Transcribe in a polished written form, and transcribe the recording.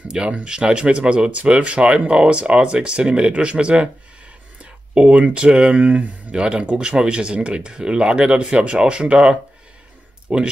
Ja, schneide ich mir jetzt mal so 12 Scheiben raus, à 6 cm Durchmesser. Und ja, dann gucke ich mal, wie ich das hinkriege. Lager dafür habe ich auch schon da. Und ich